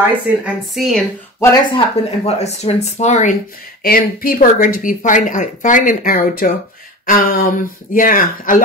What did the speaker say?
And seeing what has happened and what is transpiring, and people are going to be finding out. Yeah, a